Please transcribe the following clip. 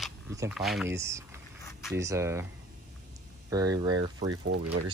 You can find these very rare free four-wheelers.